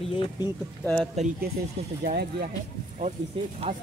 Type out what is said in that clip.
ये पिंक तरीके से इसको सजाया गया है और इसे खास।